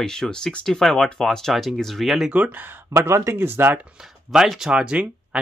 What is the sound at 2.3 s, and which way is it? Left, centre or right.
Speech, right.